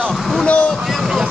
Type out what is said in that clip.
1.